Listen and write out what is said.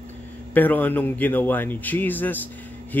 Pero anong ginawa ni Jesus? He